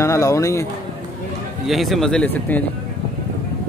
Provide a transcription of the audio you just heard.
आना अलाउ नहीं है, यहीं से मज़े ले सकते हैं जी।